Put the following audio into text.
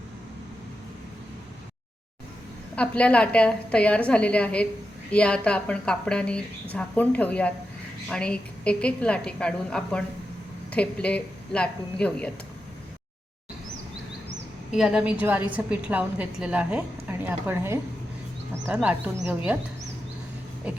आपल्या लाट्या तयार झालेल्या आहेत. या आता आपण कापडाने झाकून ठेवूयात आणि एक एक लाटी काढून आपण थेपले लाटून घेऊयात. याला मी ज्वारीचं पीठ लावून घेतलेलं आहे आणि आपण हे आता लाटून घेऊयात. एक.